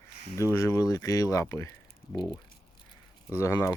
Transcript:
Дуже великої лапи був. Загнав.